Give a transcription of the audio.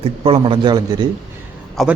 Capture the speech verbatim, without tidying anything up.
திக்பலம் அடைஞ்சாலும் சரி, அதை.